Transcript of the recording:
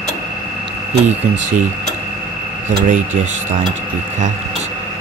Here you can see the radius starting to be cut.